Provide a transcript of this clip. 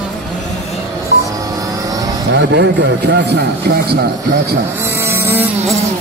All right, there you go. Track's hot, track's hot, track's hot.